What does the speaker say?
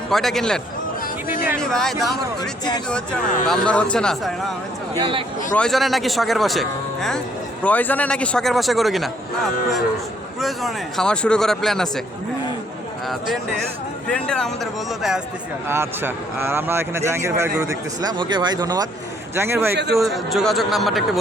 কয়টা কিনলেন? ভাই, দাম করেছি কিন্তু হচ্ছে না। দাম দর হচ্ছে না? না, হচ্ছে না। প্রয়োজনে নাকি শখের বসে? হ্যাঁ। প্রয়োজনে নাকি শখের বসে গরু কিনা? না, প্রয়োজনে। খামার শুরু করার প্ল্যান আছে? আচ্ছা। ফ্রেন্ডের আমাদের বললো, তাই আসতেছি আর কি। আচ্ছা, আর আমরা এখানে জাহাঙ্গীর ভাইয়ের গরু দেখতেছিলাম। ওকে ভাই, ধন্যবাদ। জাহাঙ্গীর ভাই, একটু যোগাযোগ নাম্বারটা একটু।